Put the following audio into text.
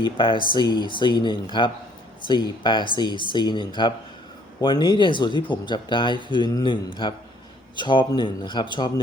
4 8 4 4 1 ครับ 4 8 4 4 1 ครับ วันนี้เด่นสุดที่ผมจับได้คือ 1 ครับ ชอบ 1 นะครับ ชอบ